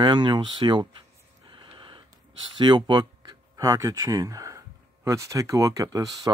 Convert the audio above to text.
Brand new sealed steelbook packaging. Let's take a look at this.